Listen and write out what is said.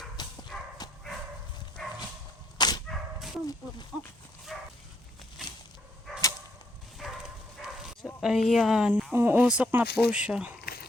So, ayan. Umuusok na po siya.